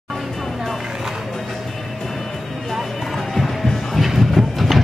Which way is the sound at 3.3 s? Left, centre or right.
Centre.